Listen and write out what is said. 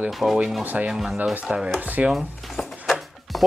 De Huawei nos hayan mandado esta versión.